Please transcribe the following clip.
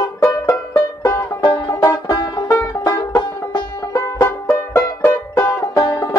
(no speech)